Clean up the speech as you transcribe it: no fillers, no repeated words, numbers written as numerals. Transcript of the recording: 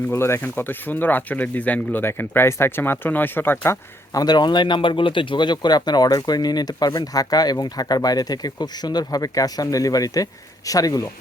গুলো দেখেন কত সুন্দর, আঁচলের ডিজাইনগুলো দেখেন। প্রাইস থাকছে মাত্র 900 টাকা। আমাদের অনলাইন নাম্বারগুলোতে যোগাযোগ করে আপনারা অর্ডার করে নিয়ে নিতে পারবেন ঢাকা এবং ঢাকার বাইরে থেকে খুব সুন্দরভাবে ক্যাশ অন ডেলিভারিতে শাড়িগুলো।